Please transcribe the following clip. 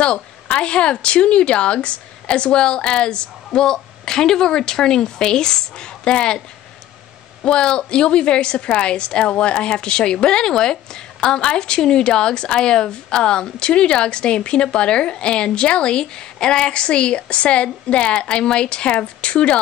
So, I have two new dogs, as well as, well, kind of a returning face that, well, you'll be very surprised at what I have to show you. But anyway, I have two new dogs. I have two new dogs named Peanutbutter and Jelly, and I actually said that I might have two